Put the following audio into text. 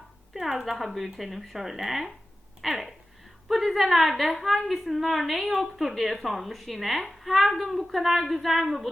Biraz daha büyütelim şöyle. Evet. Bu dizelerde hangisinin örneği yoktur diye sormuş yine. Her gün bu kadar güzel mi bu?